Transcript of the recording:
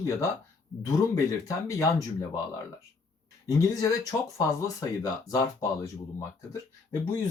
Ya da durum belirten bir yan cümle bağlarlar. İngilizce'de çok fazla sayıda zarf bağlacı bulunmaktadır ve bu yüzden